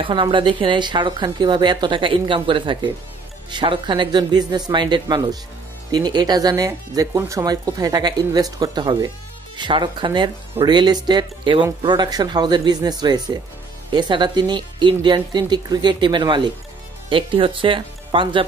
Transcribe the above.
এখন আমরা দেখে নেই শাহরুখ খান কিভাবে এত টাকা ইনকাম করে থাকে। শাহরুখ খান একজন বিজনেস মাইন্ডেড মানুষ। তিনি এটা জানে যে কোন সময় কোথায় টাকা ইনভেস্ট করতে হবে। শাহরুখ খানের রিয়েল এস্টেট এবং প্রোডাকশন হাউসের বিজনেস রয়েছে। এছাড়া তিনি ইন্ডিয়ান তিনটি ক্রিকেট টিমের মালিক। একটি হচ্ছে পাঞ্জাব।